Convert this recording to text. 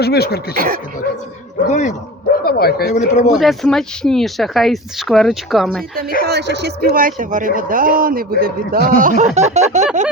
Ж вишкарки зараз кидати ці. Кидаємо? Давай, хай вони Буде смачніше, хай з шкварочками. Та Михайлович, ще співайте, вари вода, не буде біда.